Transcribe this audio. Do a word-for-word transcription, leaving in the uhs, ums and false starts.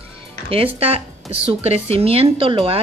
Esta, su crecimiento lo hace.